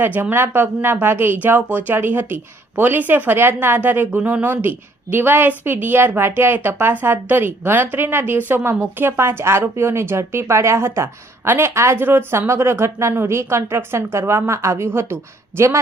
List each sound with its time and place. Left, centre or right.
0.0 s speech: right
4.2 s speech: right
4.4 s a woman's voice: right
11.7 s a woman's voice: right
11.9 s a woman's voice: right